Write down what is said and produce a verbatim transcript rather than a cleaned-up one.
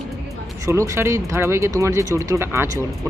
শোলক শাড়ির ধারাবাহিকে তোমার যে চরিত্রটা আঁচল।